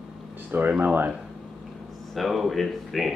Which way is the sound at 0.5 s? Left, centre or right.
Right.